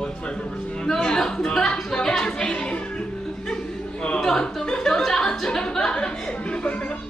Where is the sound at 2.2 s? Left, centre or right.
Left.